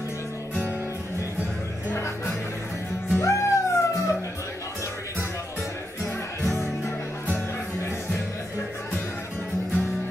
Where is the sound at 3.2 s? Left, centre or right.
Left.